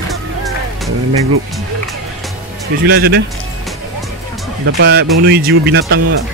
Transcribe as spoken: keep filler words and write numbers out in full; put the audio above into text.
Main group. Bismillah, macam mana? Dapat memenuhi jiwa binatang tak?